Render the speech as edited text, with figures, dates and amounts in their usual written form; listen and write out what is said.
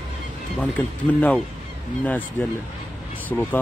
طبعا كنتمناو الناس ديال السلطات.